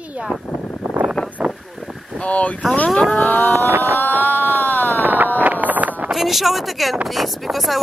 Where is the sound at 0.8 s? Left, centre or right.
Right.